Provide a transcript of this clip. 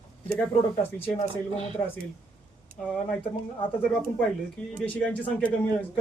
जे काही प्रोडक्ट असतील, शेण असेल, गोमूत्र असेल, नाहीतर मग आता जर आपण पाहिलं की देशी गायींची संख्या कमी.